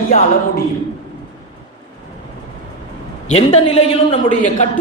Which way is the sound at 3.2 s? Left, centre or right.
Left.